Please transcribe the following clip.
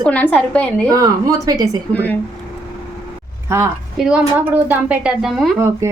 కొన్నాను, సరిపోయింది. మూత పెట్టేసి. ఇదిగో అమ్మ, ఇప్పుడు దమ్ పెట్టేద్దాము. ఓకే.